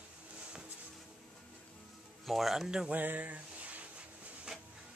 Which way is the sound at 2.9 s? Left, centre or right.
Right.